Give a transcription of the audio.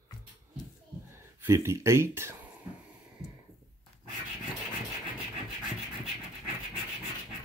58.